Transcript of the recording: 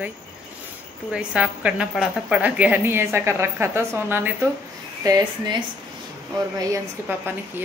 भाई पूरा ही साफ करना पड़ा था, पड़ा गया नहीं, ऐसा कर रखा था सोना ने तो तहस नहस। और भाई अंश के पापा ने किए।